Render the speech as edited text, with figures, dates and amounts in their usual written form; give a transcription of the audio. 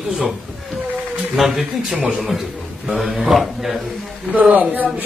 Що, нам піти чи можемо тут? Дякую.